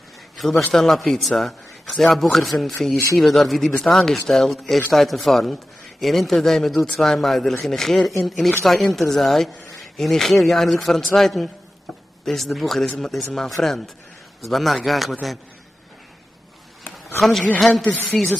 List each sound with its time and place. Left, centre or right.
0.4 s a man's voice: centre
16.8 s a sound: centre
17.6 s a man's voice: centre
17.8 s speech: left